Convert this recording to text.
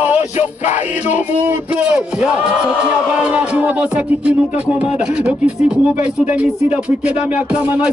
Hoje eu caí no mundo. Yeah, só que agora na rima você aqui que nunca comanda. Eu que sigo o verso da Emicida, porque da minha cama nós.